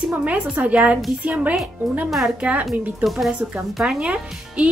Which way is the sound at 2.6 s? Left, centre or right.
Centre.